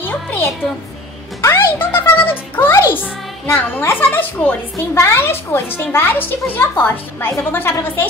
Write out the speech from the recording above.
E o preto. Ah, então tá falando de cores? Não, não é só das cores. Tem várias cores, tem vários tipos de opostos. Mas eu vou mostrar pra vocês.